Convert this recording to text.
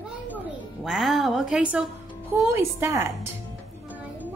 Family. Wow, okay, so who is that? My